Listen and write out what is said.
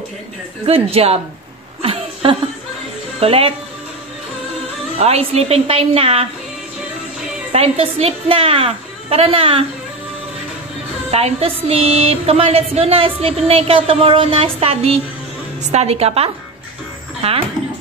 Good job. Colette. Oy, sleeping time na. Time to sleep na. Tara na. Time to sleep. Come on, let's go na. Sleeping na ikaw. Tomorrow na study. Study ka pa? Ha?